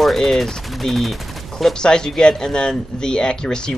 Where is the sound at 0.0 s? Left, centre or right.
Centre.